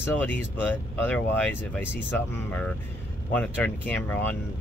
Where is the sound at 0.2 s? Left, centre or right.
Centre.